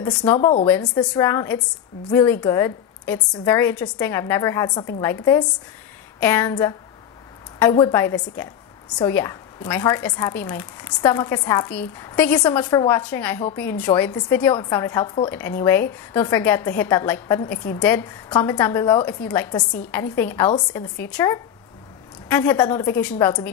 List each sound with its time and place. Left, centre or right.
0.0 s speech: centre
0.4 s speech: centre
0.7 s a woman's voice: centre